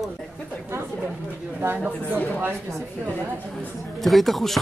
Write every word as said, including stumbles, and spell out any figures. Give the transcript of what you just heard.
תראי את החוש.